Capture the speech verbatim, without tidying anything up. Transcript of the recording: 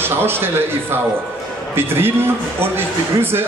Schausteller e V betrieben und ich begrüße